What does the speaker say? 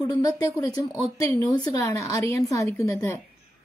കുടുംബത്തെക്കുറിച്ചും ഒത്തിരി ന്യൂസുകളാണ് അറിയാൻ സാധിക്കുന്നത്.